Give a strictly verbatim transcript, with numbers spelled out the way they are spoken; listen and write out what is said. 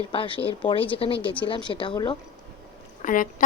এর পাশে এরপরেই যেখানে গেছিলাম সেটা হলো আর একটা।